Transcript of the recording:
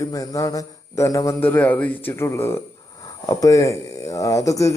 എന്നാണ് ധനമന്ത്രി അറിയിച്ചിട്ടുള്ളത്. അപ്പോൾ അതൊക്കെ.